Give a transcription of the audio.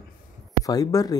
Fibre.